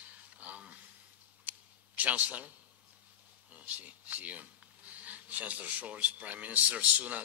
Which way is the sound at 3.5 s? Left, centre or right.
Right.